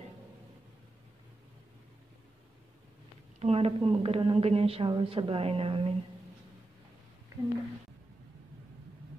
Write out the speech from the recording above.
Pangarap ko magkaroon ng ganyan shower sa bahay namin. Ganda.